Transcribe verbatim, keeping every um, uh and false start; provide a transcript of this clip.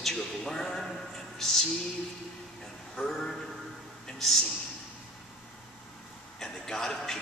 You have learned and received and heard and seen. And the God of peace.